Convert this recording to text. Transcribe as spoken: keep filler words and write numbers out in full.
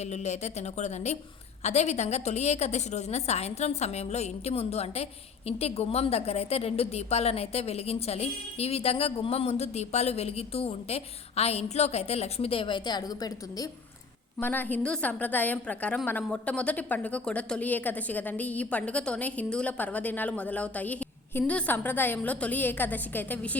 వెల్లుల్లి అయితే తినకూడదండి. అదేవిధంగా తొలి ఏకాదశి రోజున సాయంత్రం సమయంలో ఇంటి ముందు అంటే ఇంటి గుమ్మం దగ్గర అయితే రెండు దీపాలను అయితే వెలిగించాలి. ఈ విధంగా గుమ్మం ముందు దీపాలు వెలుగుతూ ఉంటే ఆ ఇంట్లోకైతే లక్ష్మీదేవి అయితే అడుగు పెడుతుంది. మన హిందూ సంప్రదాయం ప్రకారం మన మొట్టమొదటి పండుగ కూడా తొలి ఏకాదశి కదండి. ఈ పండుగతోనే హిందువుల పర్వదినాలు మొదలవుతాయి. హిందూ సంప్రదాయంలో తొలి ఏకాదశికి అయితే విశిష్ట.